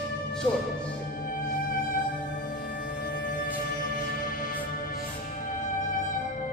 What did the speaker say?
Sure.